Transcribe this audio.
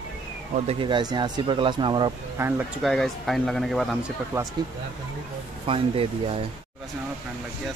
और देखिए गाइस यहाँ स्लीपर क्लास में हमारा फाइन लग चुका है गाइस। फाइन लगने के बाद हम स्लीपर क्लास की फाइन दे दिया है। क्लास में हमारा फाइन लग गया।